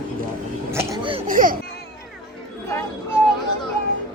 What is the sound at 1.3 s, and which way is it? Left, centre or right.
Speech, right.